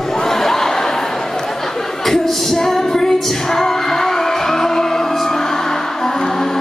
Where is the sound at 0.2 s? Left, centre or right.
Centre.